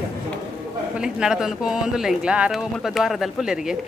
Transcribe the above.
ಪುಲಿ ನಡತೊಂದು ಪೋಂದುಲ್ಲ ಎಂಕ್ಲ ಆರ ಮುಲ್ಪ ದ್ವಾರದಲ್ಲಿ ಪುಲ್ಲೆರಿಗೆ.